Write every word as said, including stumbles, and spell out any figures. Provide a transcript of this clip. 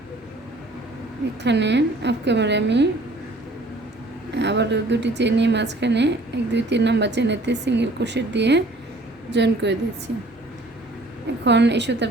এখানে অফ ক্যামেরায় আমি আবার দুটি চেন নিয়ে মাঝখানে এক দুই তিন নাম্বার চেনেতে সিঙ্গেল ক্রোশেট দিয়ে জয়েন করে দিচ্ছি। এখন এই সুতার।